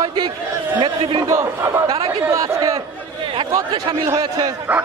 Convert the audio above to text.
রাজনৈতিক নেতৃবৃন্দ তারা কিন্তু আজকে একত্রে সামিল হয়েছে।